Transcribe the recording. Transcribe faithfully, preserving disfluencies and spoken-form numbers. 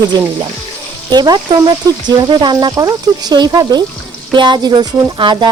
ভেজে নিলাম। এবার তোমরা ঠিক যেভাবে রান্না করো ঠিক সেইভাবেই পেঁয়াজ, রসুন, আদা।